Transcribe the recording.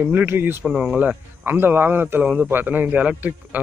military use பண்ணுவாங்கள்ல, அந்த வாகனத்தில் வந்து பார்த்தோன்னா இந்த எலக்ட்ரிக்